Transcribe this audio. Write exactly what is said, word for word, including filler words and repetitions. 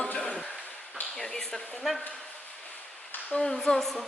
여기 있었구나. 너무 무서웠어.